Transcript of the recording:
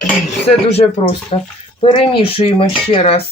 Все дуже просто. Перемішуємо ще раз.